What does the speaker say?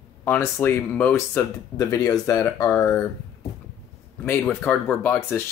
Honestly, most of the videos that are made with cardboard boxes